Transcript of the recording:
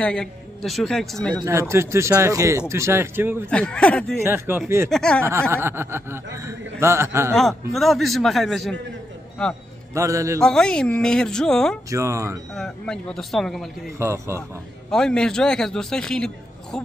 یک در شوخی یک چیز می‌گفتی. نه، تو شیخ چی می‌گفتی؟ شیخ کافر. خدا حافظ، بخیر بشین. بر دلیل آقای مهرجو. جان. من با دوستان می‌گم بلکه. خب. آقای مهرجو یک از دوستای خیلی خوب.